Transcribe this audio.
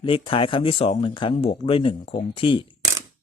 เลขท้ายครั้งที่ 2 1 ครั้งบวกด้วย 1 คงที่